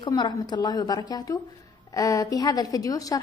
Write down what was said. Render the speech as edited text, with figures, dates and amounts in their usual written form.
عليكم ورحمة الله وبركاته. في هذا الفيديو شرح.